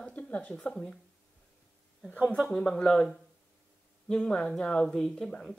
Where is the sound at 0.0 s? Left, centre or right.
Centre.